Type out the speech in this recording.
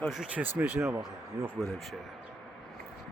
Ya şu kesme işine bak ya. Yok böyle bir şey ya.